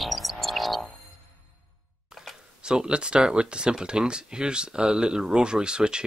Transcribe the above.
So let's start with the simple things. Here's a little rotary switch.